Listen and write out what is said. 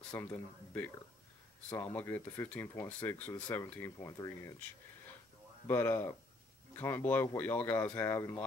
something bigger. So I'm looking at the 15.6 or the 17.3 inch. But comment below what y'all guys have in.